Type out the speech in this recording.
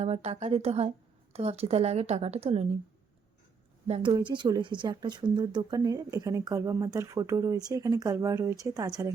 আবার টাকা দিতে হয়, তো ভাবছি তাহলে আগে টাকাটা তুলে নিই। তো এই যে চলে এসেছি একটা সুন্দর দোকানে, এখানে করবা মাতার ফটো রয়েছে, এখানে করবা রয়েছে, তাছাড়া।